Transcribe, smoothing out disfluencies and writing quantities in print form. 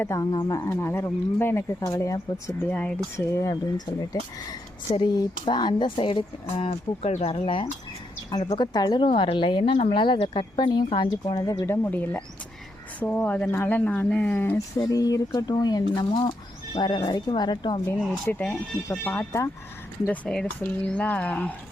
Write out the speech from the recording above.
தாங்காமல். அதனால் ரொம்ப எனக்கு கவலையாக போச்சு, இப்படி ஆயிடுச்சு அப்படின்னு சொல்லிட்டு. சரி, இப்போ அந்த சைடு பூக்கள் வரலை, அந்த பக்கம் தளிரும் வரலை. ஏன்னா நம்மளால் அதை கட் பண்ணியும் காஞ்சி போனதை விட முடியல. ஸோ அதனால் நான் சரி இருக்கட்டும், என்னமோ வர வரைக்கும் வரட்டும் அப்படின்னு விட்டுட்டேன். இப்போ பார்த்தா இந்த சைடு ஃபுல்லாக.